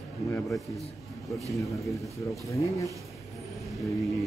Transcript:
Мы обратились во Всемирную организацию здравоохранения. И